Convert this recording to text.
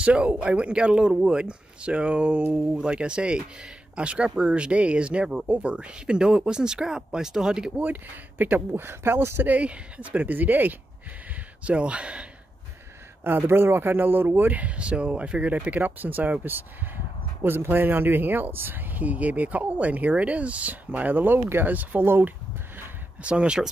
So I went and got a load of wood. So, like I say, a scrapper's day is never over. Even though it wasn't scrap, I still had to get wood. Picked up pallets today. It's been a busy day. So, the brother-in-law got another load of wood, so I figured I'd pick it up since I wasn't planning on doing anything else. He gave me a call, and here it is. My other load, guys. Full load. So I'm going to start